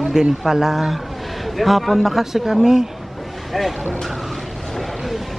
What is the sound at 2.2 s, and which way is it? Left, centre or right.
Speech, centre.